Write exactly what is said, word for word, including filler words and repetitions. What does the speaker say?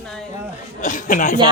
Nine.